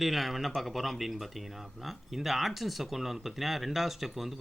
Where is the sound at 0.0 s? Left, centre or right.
Centre.